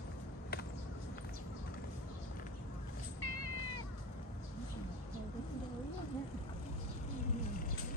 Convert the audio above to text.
(no speech)